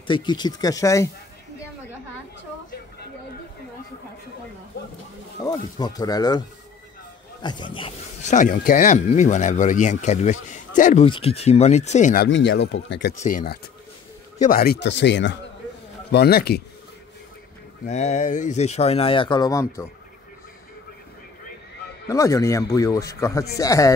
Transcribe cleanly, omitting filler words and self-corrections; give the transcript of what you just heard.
Egy kicsit kesely. Igen, meg a hátsó, az egyik, a másik hátsó nem látom. Van itt motor elől. Hát anyám, ez nagyon kell, nem? Mi van ebben, hogy ilyen kedves? Szervusz kicsim, van itt szénád, mindjárt lopok neked szénát. Ja, várj, itt a széna. Van neki? Ne, izé sajnálják a lovamtól? Na nagyon ilyen bujóska. Hát.